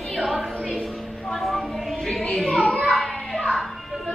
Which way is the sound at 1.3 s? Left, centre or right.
Centre.